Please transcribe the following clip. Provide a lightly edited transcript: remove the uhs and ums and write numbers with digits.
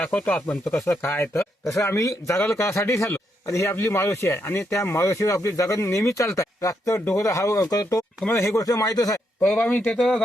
दाखवतो आतपर्यंत कसं काय तर तसं आम्ही जागरण करासाठी झालो आणि ही आपली मारोशी आहे आणि त्या मारोशीवर आपली जागरण नेहमी चालत आहे. रात्र डोहर हा करतो, तुम्हाला हे गोष्ट माहीतच आहे. परवा मी तिथं.